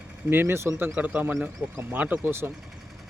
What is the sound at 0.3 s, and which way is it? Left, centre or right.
Speech, right.